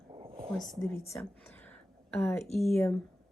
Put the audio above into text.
Ось, дивіться. І